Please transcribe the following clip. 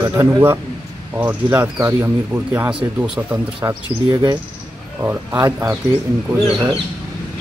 गठन हुआ और जिला अधिकारी हमीरपुर के यहाँ से 2 स्वतंत्र साक्षी लिए गए और आज आके इनको जो है।